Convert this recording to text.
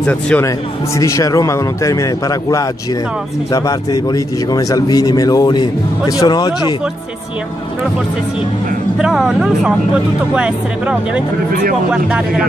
Si dice a Roma con un termine paraculaggine, no, da parte di politici come Salvini, Meloni, Oddio, che sono oggi... Loro forse sì, però non lo so, tutto può essere, però ovviamente non si può guardare nella